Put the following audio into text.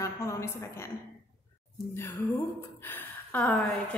Hold on, let me see if I can. Nope. I